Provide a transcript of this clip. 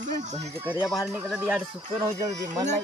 बहिनचो करेजा बाहर निकल यार, सुखतो न हो जल्दी मन।